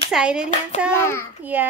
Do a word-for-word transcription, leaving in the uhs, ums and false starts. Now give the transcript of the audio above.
Excited, handsome? Yeah. Yeah.